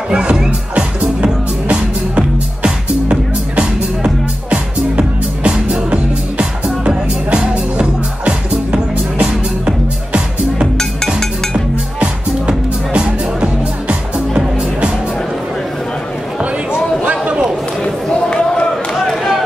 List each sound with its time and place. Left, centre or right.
0.1 s speech: right
0.5 s music: right
12.0 s music: right
17.0 s a sound: right
18.1 s basketball bounce: centre